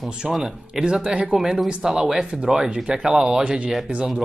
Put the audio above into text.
Funciona, eles até recomendam instalar o F-Droid, que é aquela loja de apps Android.